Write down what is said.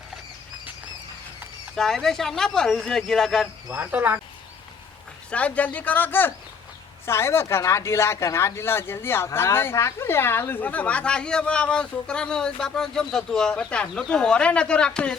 સાહેબે શાના પર છે હજી લગન? વાર તો લાગ. સાહેબ, જલ્દી કરો કે. સાહેબ ઘણા ઢીલા, ઘણા ઢીલા, જલ્દી આવતા જ નહીં. થાક લે, હાલું છે. મને વાત સાચી છે, પણ આ છોકરાને બાપરાને કેમ થતું હોય? પણ તારનો તું હોરે નતો રાખતો.